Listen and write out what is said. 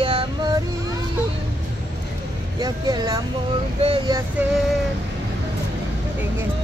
A morir, y aquel amor que de hacer en este.